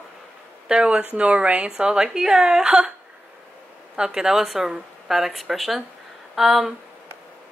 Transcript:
There was no rain, so I was like, yeah. Okay, that was a bad expression.